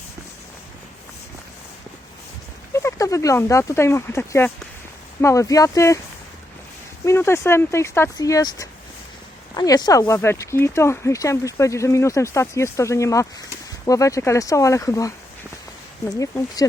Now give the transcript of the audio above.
I tak to wygląda. Tutaj mamy takie małe wiaty. Minusem tej stacji jest... A nie, są ławeczki. To chciałem już powiedzieć, że minusem stacji jest to, że nie ma ławeczek, ale są, ale chyba no nie funkcjonują.